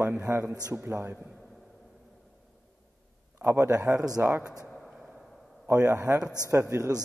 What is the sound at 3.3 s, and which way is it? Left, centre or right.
Speech, right.